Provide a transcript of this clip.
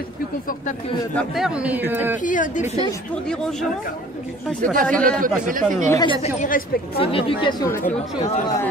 Plus confortable que par terre, mais. Et puis des flèches pour dire aux gens. C'est de l'autre côté. Mais là, c'est de l'éducation. Ils respectent pas. C'est de l'éducation, là, c'est autre chose.